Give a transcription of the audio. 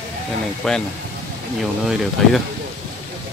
Cái này quen rồi, nhiều nơi đều thấy rồi.